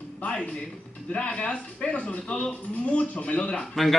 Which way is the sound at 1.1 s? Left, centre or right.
Left.